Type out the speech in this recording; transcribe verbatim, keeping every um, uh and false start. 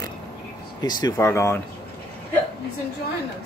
He's too far gone. He's enjoying.